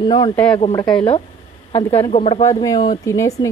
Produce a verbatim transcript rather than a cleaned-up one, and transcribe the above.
ఎన్నో ఉంటాయి ఆ గుమ్మడికాయలు. అందుకని గుమ్మడిపాదు మేము తినేసి.